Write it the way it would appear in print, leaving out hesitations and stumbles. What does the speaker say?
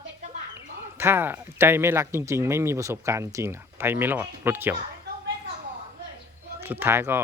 ถ้าใจไม่รักจริง ๆ ไม่มีประสบการณ์จริงอะไปไม่รอดรถเกี่ยว สุดท้ายก็